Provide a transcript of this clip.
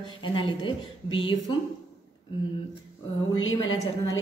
എന്നാൽ ഇത് ബീഫും ഉള്ളിയുമെല്ലാം ചേർന്ന് നല്ല